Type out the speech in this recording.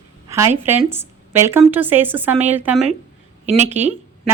Hi friends, welcome to Sesu Samayal Tamil. இன்றைக்கி